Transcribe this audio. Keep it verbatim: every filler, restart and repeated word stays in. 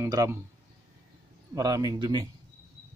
Drum. Maraming dumi.